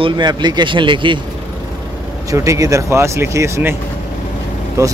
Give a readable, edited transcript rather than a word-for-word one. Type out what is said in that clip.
School में application लिखी, छुट्टी की दरख्वास्त लिखी उसने। तो।